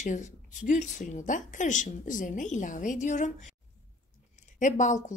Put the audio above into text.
Gül suyunu da karışımın üzerine ilave ediyorum. Ve bal.